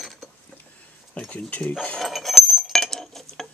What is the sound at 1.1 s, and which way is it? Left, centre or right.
Cutlery, left.